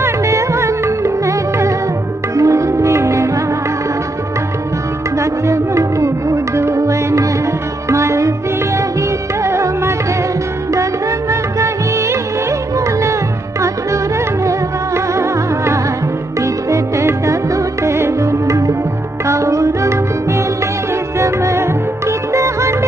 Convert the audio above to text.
හඬවන්නට මුල් වෙනවා. ගසම පුබුදුවන මල් සිය හිස මත ගසම ගහේ මුල අතුරනවා. හිතට සතුට දුන් කවුරුත් එලෙසම හිත හඬ.